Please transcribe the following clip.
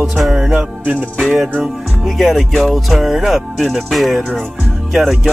Turn up in the bedroom. We gotta go turn up in the bedroom. Gotta go.